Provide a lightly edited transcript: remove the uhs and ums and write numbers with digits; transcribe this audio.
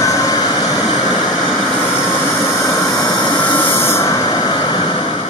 (no speech)